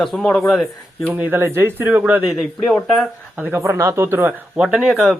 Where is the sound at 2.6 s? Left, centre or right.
Centre.